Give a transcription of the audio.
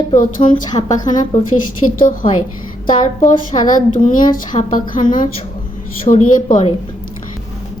প্রথম ছাপাখানা প্রতিষ্ঠিত হয়। তারপর সারা দুনিয়ার ছাপাখানা ছড়িয়ে পড়ে।